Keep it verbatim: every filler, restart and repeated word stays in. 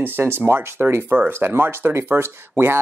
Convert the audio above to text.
Since March thirty-first. At March thirty-first, we had